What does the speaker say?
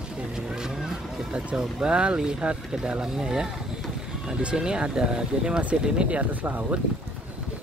Oke, kita coba lihat ke dalamnya ya. Nah, di sini ada, jadi masjid ini di atas laut.